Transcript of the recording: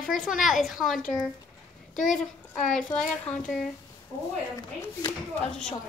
First one out is Haunter. There is alright, so I got Haunter. Boy, I'm waiting for you to go outside.